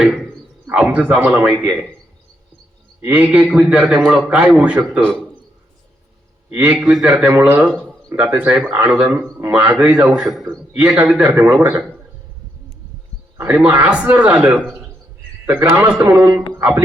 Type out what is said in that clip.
आमचंच आम्हाला माहिती आहे. एक एक विद्यार्थ्यामुळं काय होऊ शकतं. एक विद्यार्थ्यामुळं दातेसाहेब अनुदान मागही जाऊ शकतं, एका विद्यार्थ्यामुळं बरं का. आणि मग असं जर झालं तर ग्रामस्थ म्हणून आपली.